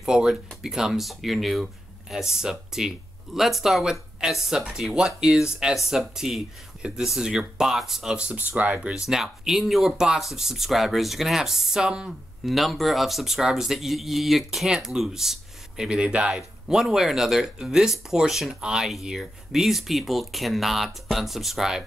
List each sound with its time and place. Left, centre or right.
0.0 s speech: centre
8.4 s speech: right
9.0 s speech: centre
12.4 s speech: centre